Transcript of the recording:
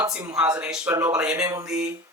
సింహాసనేశ్వర్ లోపల ఏమేముంది?